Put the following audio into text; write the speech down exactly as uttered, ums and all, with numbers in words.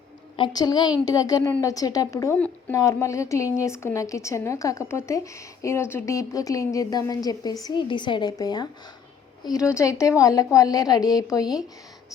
యాక్చువల్గా ఇంటి దగ్గర నుండి వచ్చేటప్పుడు నార్మల్గా క్లీన్ చేసుకున్నా కిచెన్, కాకపోతే ఈరోజు డీప్గా క్లీన్ చేద్దామని చెప్పేసి డిసైడ్ అయిపోయా. ఈరోజు అయితే వాళ్ళకు వాళ్ళే రెడీ అయిపోయి.